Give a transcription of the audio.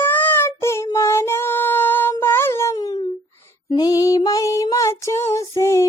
దాటి మన బలం నీ మహిమ చూసే.